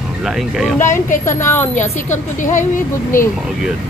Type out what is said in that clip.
Lain kayo. Lain kay tanawon niya. Second to the highway, good ni. Mao gyud.